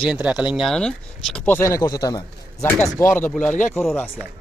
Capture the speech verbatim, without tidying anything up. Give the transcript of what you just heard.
Gentra qilinganini chiqib qolsa yana ko'rsataman. Zakaz bor edi bularga, ko'raverasizlar.